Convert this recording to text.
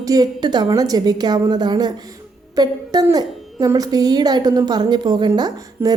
108 തവണ ജപിക്കാവുന്നതാണ്. പെട്ടെന്ന് നമ്മൾ സ്പീഡായിട്ടൊന്നും പറഞ്ഞു പോകണ്ട.